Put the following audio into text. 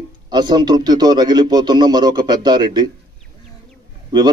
అసంతృప్తితో రగిలిపోతున్న మరొక పెద్దారెడ్డి.